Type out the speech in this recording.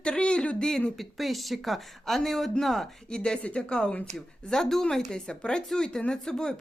Три людини підписчика, а не одна і 10 акаунтів. Задумайтеся, працюйте над собою.